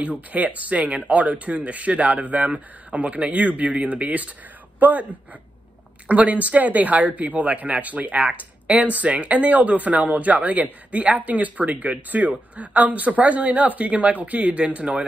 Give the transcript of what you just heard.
Who can't sing and auto-tune the shit out of them. I'm looking at you, Beauty and the Beast. But instead, they hired people that can actually act and sing, and they all do a phenomenal job. And again, the acting is pretty good too. Surprisingly enough, Keegan-Michael Key didn't annoy the